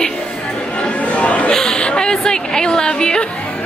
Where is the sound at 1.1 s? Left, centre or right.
Left.